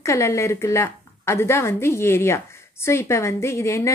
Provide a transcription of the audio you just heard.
கலரில் இருக்குல்ல, அதுதான் வந்து ஏரியா. ஸோ இப்போ வந்து இது என்ன?